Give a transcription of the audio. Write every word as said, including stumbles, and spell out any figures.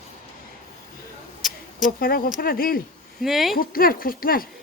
Kopara kopara değil. Ne? Kurtlar kurtlar.